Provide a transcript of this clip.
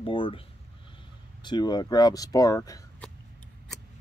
Board to grab a spark.